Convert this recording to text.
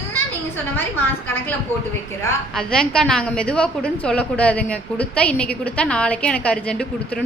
நீங்க சொன்ன மாதிரி மாச கணக்குல போட்டு வைக்கிறா. அதான்க்கா, நாங்கள் மெதுவாக கொடுன்னு சொல்லக்கூடாதுங்க. கொடுத்தா இன்னைக்கு கொடுத்தா நாளைக்கே எனக்கு அர்ஜென்ட்டு கொடுத்துருன்னு.